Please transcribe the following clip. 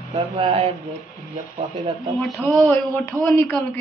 कर रहा है, जब पकेगा तब। ओठो ओठो निकल।